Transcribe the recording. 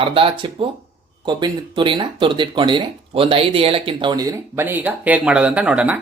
ಅರ್ಧ ಚಿಪ್ಪು ಕೊಬ್ಬಿನ ತುರಿನ ತುರಿದಿಟ್ಕೊಂಡಿದ್ದೀನಿ. ಒಂದು 5 ಏಲಕ್ಕಿನ ತಗೊಂಡಿದ್ದೀನಿ. ಬನ್ನಿ ಈಗ ಹೇಗೆ ಮಾಡೋದಂತ ನೋಡೋಣ.